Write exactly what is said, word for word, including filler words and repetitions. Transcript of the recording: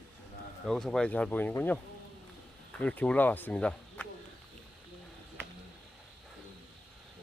여기서 봐야 잘 보이는군요. 이렇게 올라왔습니다.